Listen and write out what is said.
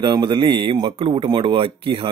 ಗ್ರಾಮದಲ್ಲಿ ಮಕ್ಕಳು ಊಟ ಮಾಡುವ ಅಕ್ಕಿ.